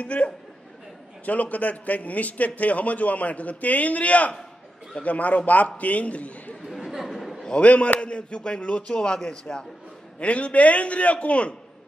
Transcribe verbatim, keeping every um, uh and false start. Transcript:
ઇન્દ્રિય. ચલો કદાચ કંઈક મિસ્ટેક થઈ સમજવામાં, તો તે ઇન્દ્રિય, તો કે મારો બાપ તે ઇન્દ્રિય. હવે મારે થયું કંઈક લોચો વાગે છે આ. એને કીધું બે ઇન્દ્રિય કોણ?